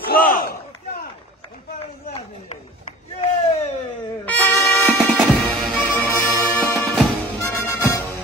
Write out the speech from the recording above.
Слава!